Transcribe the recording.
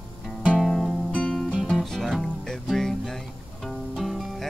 It's like every night.